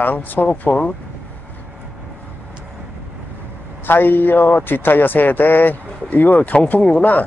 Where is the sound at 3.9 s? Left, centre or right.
Left; by 7.0 s centre.